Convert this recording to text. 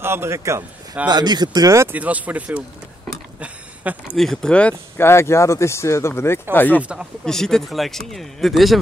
Andere kant. Ja, nou, niet getreurd. Dit was voor de film. Niet getreurd. Kijk, ja, dat ben ik. Nou, je ziet het. Gelijk zien. Dit is hem.